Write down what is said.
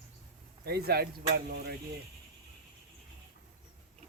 Size அடிச்சு பாருங்க ஒரு அடி.